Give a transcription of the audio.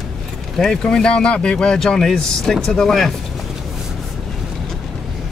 Dave, coming down that bit where John is, stick to the left.